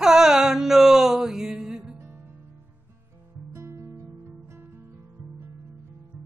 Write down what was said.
I know you.